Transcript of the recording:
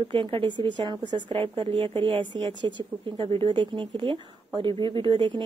Priyanka DCB channel को subscribe कर लिया करिए ऐसी ही अच्छी अच्छी कुकिंग का वीडियो देखने के लिए और रिव्यू वीडियो देखने।